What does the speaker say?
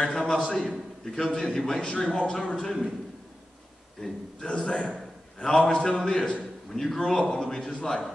Every time I see him, he comes in, he makes sure he walks over to me. And he does that. And I always tell him this, when you grow up, I'm going to be just like you.